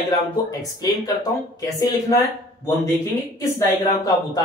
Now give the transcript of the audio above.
Diagram को explain करता हूं, कैसे लिखना है वो हम देखेंगे। इस डायग्राम का आप उतार।